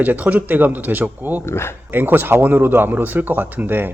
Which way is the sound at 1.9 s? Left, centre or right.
Right.